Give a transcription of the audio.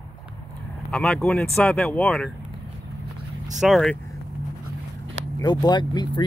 I'm not going inside that water. Sorry. No black meat for